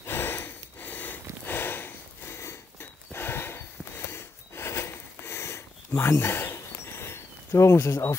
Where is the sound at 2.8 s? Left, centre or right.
Left.